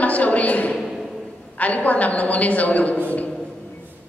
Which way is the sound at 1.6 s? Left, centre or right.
Left.